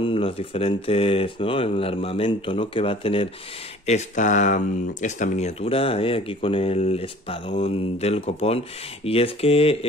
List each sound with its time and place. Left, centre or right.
0.0 s speech: left